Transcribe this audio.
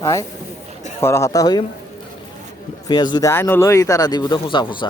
আঁই ফরে হতা হইয়ুম। ফিঁয়াজ যদি আঁই ন লই, ইতারা দিবো দে ফুঁসা ফুঁসা।